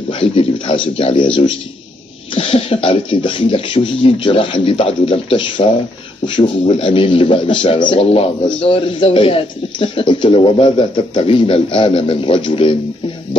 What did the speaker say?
الوحيدة اللي بتحاسبني عليها زوجتي. قالت لي دخيلك شو هي الجراحة اللي بعده لم تشفى وشو هو الأنين اللي بقى سامع والله بس دور الزوجات. قلت له وماذا تبتغين الآن من رجل؟